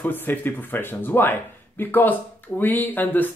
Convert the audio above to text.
Food safety professionals. Why? Because we understand.